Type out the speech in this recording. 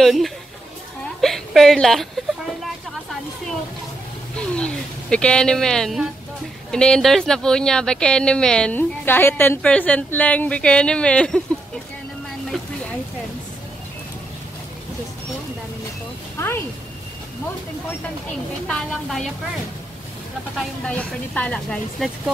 Yun. Perla. Perla tsaka Sunsilk. Bikini Men. Ini-endorse na po niya, Bikini Men. Kahit 10% lang, Bikini Men. Kaya naman may free items. Diyos ko, ang dami nito. Ay! Most important thing, kay Talang diaper. Wala pa tayong diaper ni Tala, guys. Let's go.